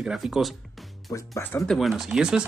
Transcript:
Gráficos pues bastante buenos y eso es.